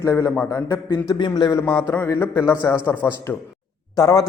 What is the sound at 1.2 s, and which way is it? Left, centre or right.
Speech, left.